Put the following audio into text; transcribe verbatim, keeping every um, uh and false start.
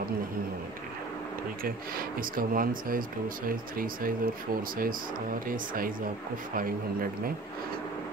नहीं होंगे, ठीक है। इसका one size, two size, three size और फोर साइज़, सारे साइज़ आपको फाइव हंड्रेड में।